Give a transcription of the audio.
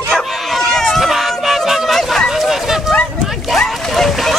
Come on, come on, come on, come on, come on, come on, come on, come on.